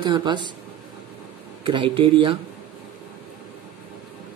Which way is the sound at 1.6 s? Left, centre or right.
Centre.